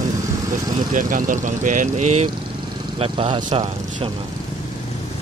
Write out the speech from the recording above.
Terus kemudian kantor Bank BNI, lab bahasa di sana.